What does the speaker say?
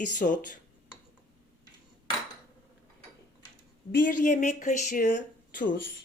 Isot, 1 yemek kaşığı tuz.